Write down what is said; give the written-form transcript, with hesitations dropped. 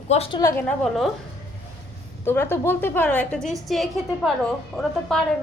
কষ্ট লাগে না বলো? তোমরা তো বলতে পারো, একটা জিনিস চেয়ে খেতে পারো, ওরা তো পারে।